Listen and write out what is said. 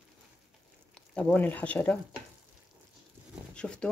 تبعون الحشرات. شفتوا؟